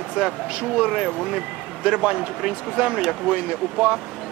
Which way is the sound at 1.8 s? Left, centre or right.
Centre.